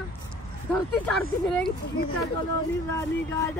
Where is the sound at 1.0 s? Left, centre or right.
Centre.